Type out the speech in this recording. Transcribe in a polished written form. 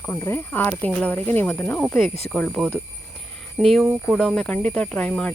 ಕೊಂಡ್ರೆ 6 ತಿಂಗಳವರೆಗೆ ನೀವು ಅದನ್ನು ಉಪಯೋಗಿಸಿಕೊಳ್ಬೋದು. ನೀವು ಕೂಡ ಒಮ್ಮೆ ಖಂಡಿತ ಟ್ರೈ ಮಾಡಿ.